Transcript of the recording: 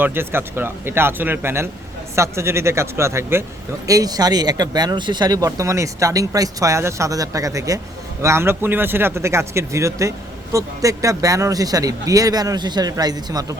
Gorgeous কাজ করা, এটা আঁচলের প্যানেল, সাচ্চা জরিতে কাজ করা থাকবে। এবং এই শাড়ি একটা বেনারসি শাড়ি বর্তমানে স্টার্টিং প্রাইস 6000 7000 টাকা থেকে। এবং আমরা পূর্ণিমা শাড়ি আপনাদেরকে আজকের ভিডিওতে প্রত্যেকটা বেনারসি শাড়ি, বিয়ের বেনারসি শাড়ির প্রাইস দিচ্ছি মাত্র।